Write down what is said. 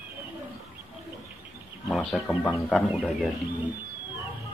Malah saya kembangkan udah jadi.